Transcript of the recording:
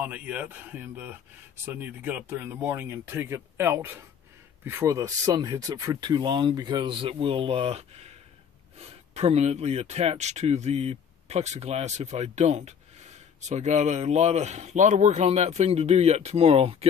On it yet, and so I need to get up there in the morning and take it out before the sun hits it for too long, because it will permanently attach to the plexiglass if I don't. So I got a lot of work on that thing to do yet tomorrow.